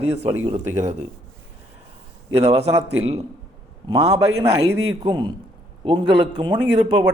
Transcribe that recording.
ஹதீஸ் வலியுறுத்துகிறது. இந்த வசனத்தில் மாபைன ஐதீக்கும், உங்களுக்கு முன் இருப்பவற்றை.